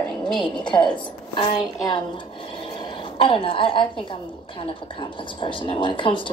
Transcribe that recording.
Me, because I am, I don't know, I think I'm kind of a complex person, and when it comes to